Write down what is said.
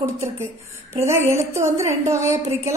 கொடுத்துருக்கு. புரியுதா? எழுத்து வந்து ரெண்டு வகையாக பிரிக்கலாம்.